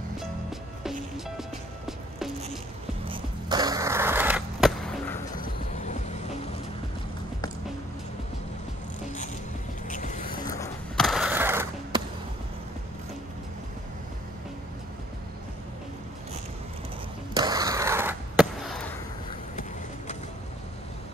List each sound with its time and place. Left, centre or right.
0.2 s music: centre
3.1 s skateboard: centre
5.4 s vehicle: centre
9.8 s vehicle: left
10.4 s skateboard: centre
17.4 s a sound: centre